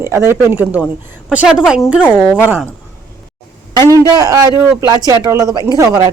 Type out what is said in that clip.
അതേപ്പോൾ എനിക്കും തോന്നി. പക്ഷെ അത് ഭയങ്കര ഓവറാണ്. അനുവിന്റെ ആ ഒരു പ്ലാച്ചിയായിട്ടുള്ളത് ഭയങ്കര ഓവറായിട്ട്.